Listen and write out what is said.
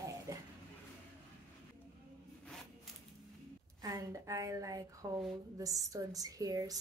And I like how the studs here